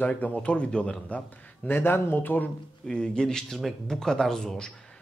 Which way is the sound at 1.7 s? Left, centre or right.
Left.